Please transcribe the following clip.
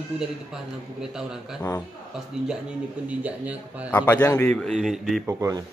Lampu dari depan, lampu kereta orang kan. Pas diinjaknya ini pun diinjaknya kepala. Apa aja yang dipukulnya?